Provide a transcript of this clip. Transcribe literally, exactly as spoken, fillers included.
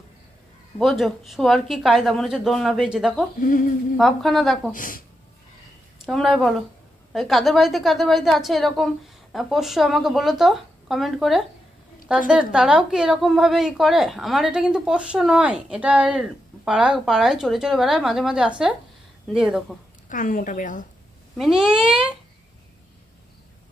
বোঝো শোয়ার কি কায়দা, মনে হচ্ছে দোলনা পেয়েছে। দেখো ভাবখানা দেখো, তোমরাই বলো এই কাদের বাড়িতে কাদের বাড়িতে আছে এরকম পোষ্য, আমাকে বলো তো কমেন্ট করে। তাদের তারাও কি এরকমভাবে ই করে? আমার এটা কিন্তু পোষ্য নয়, এটা পাড়া পাড়ায় চড়ে চড়ে বেড়ায়, মাঝে মাঝে আসে। দিয়ে দেখো কান মোটা বেড়াল। মিনি।